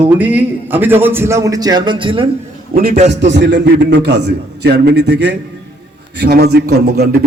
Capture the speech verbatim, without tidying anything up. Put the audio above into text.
উনি, আমি যখন ছিলাম উনি চেয়ারম্যান ছিলেন, উনি ব্যস্ত ছিলেন বিভিন্ন কাজে, চেয়ারম্যানই থেকে সামাজিক কর্মকাণ্ডে।